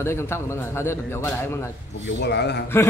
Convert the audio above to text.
Để chăm sóc mọi người, thôi để phục vụ qua lại mọi người. Phục vụ qua lại hả?